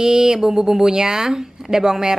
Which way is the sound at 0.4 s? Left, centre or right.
Centre.